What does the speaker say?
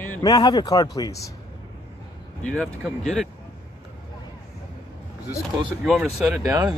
May I have your card, please? You'd have to come get it. Is this closer? You want me to set it down?